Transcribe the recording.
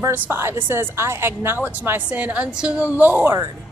Verse 5, it says, I acknowledge my sin unto the Lord.